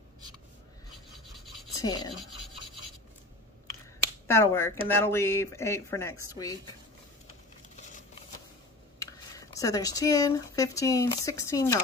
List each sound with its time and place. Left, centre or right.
1.8 s speech: centre
4.3 s speech: centre
7.7 s a sound: left
9.0 s speech: centre